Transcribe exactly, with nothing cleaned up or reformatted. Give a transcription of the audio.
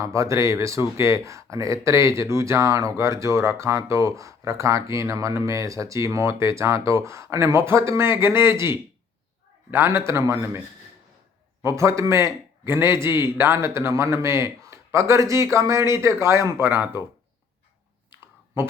ભદ્રે વિસુકે અને એતરે જ દૂજાણો ગરજો રખાં તો, રખાં કીન મન में સચી મોં તે ચાંતો. અને મફત મેં ગનેજી દાનત ન મન में, મફત મેં ગનેજી દાનત ન મન में, પગરજી કમેણી તે કાયમ પરાંતો.